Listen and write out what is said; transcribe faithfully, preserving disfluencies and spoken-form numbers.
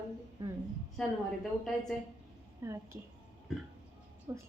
हम्म. शनिवारी तर उठायचंय. ओके.